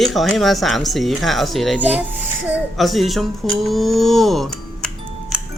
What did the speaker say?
เขาให้มาสามสีค่ะ เอาสีอะไรดี เอาสีชมพู